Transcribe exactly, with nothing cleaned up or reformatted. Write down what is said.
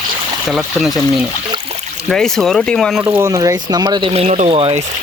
തിളക്കുന്ന ചെമ്മീൻ guys. ഓരോ team അങ്ങോട്ട് പോകുന്നു ഗൈസ്, നമ്മുടെ ടീം ഇങ്ങോട്ട് പോവാ ഗൈസ്.